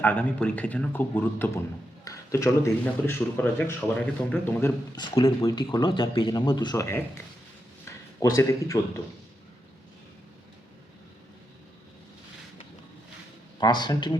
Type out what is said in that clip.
আগামী পরীক্ষার জন্য খুব গুরুত্বপূর্ণ। তো চলো দেরি না করে শুরু করা যাক। সবার আগে তোমরা তোমাদের স্কুলের বইটি খোলো, যার পেজ নম্বর 201, কোষে দেখি 14। 5 সেন্টিমিটার।